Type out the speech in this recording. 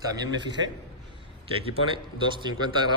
También me fijé que aquí pone 250 grados.